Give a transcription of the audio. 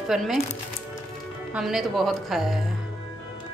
बचपन में हमने तो बहुत खाया है।